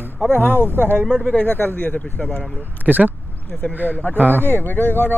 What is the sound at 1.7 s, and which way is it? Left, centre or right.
Speech, left.